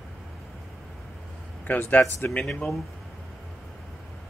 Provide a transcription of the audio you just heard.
because that's the minimum.